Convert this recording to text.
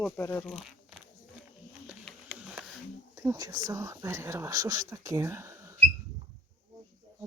Перерва. Тимчасова перерва. Що ж таке?